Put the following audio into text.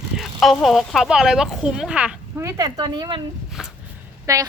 โอ้โห ขอบอกเลยว่าคุ้มค่ะ เฮ้ยแต่ตัวนี้มัน ไหน